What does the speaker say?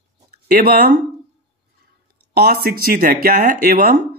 एवं अशिक्षित है। क्या है? एवं